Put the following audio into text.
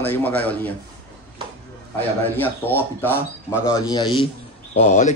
Aí uma gaiolinha. Aí a gaiolinha top, tá? Uma gaiolinha aí. Ó, olha.